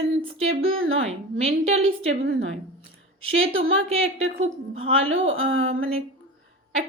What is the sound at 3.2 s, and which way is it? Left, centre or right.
A woman's voice, right.